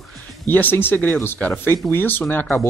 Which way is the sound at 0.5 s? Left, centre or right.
Left.